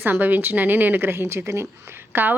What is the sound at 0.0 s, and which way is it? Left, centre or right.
A woman's voice, right.